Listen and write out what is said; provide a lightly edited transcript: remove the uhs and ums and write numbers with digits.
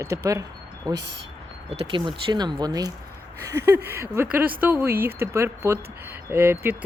Тепер ось отаким от чином вони використовую їх тепер під.